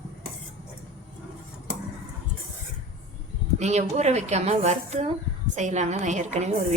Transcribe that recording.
நீங்கள் ஊற வைக்காமல் வறுத்தும் செய்யலாங்க. நான் ஏற்கனவே ஒரு